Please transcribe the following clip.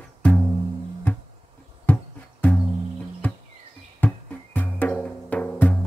(no speech)